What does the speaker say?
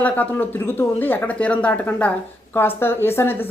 బంగాళాఖాతంలో తిరుగుతూ ఉంది. ఎక్కడ తీరం దాటకుండా కాస్త ఈశాన్య దిశ.